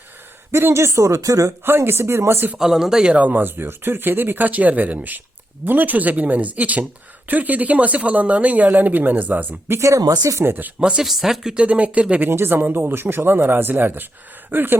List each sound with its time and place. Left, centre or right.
0.7 s speech: right
1.6 s speech: right
2.6 s speech: centre
3.2 s speech: right
9.7 s speech: right
10.4 s speech: right
10.8 s speech: centre
11.0 s speech: centre
11.5 s speech: right
12.3 s speech: right